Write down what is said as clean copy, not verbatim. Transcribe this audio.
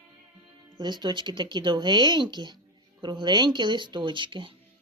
Листочки такі довгенькі, кругленькі листочки.